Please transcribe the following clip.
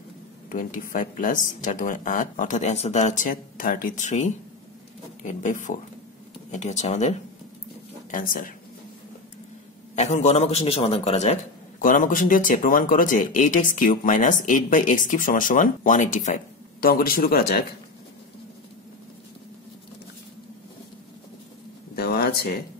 25 plus 4 দুগুণে 8, অর্থাৎ answer দাঁড়াচ্ছে 33 ডিভাইড বাই 4। এটি হচ্ছে আমাদের অ্যান্সার। এখন গ নম্বর কোশ্চেনটি সমাধান করা যাক। গ নম্বর কোশ্চেনটি হচ্ছে প্রমাণ করো যে 8x cube minus 8 by x cube সমান সমান 185। তো অঙ্কটি শুরু করা যাক। দেওয়া আছে।